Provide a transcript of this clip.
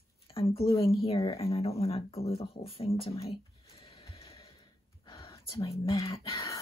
I'm gluing here and I don't want to glue the whole thing to my mat.